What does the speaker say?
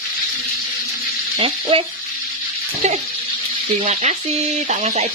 Wes. Terima kasih, tak masak.